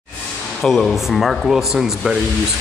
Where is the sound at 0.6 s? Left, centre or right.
Centre.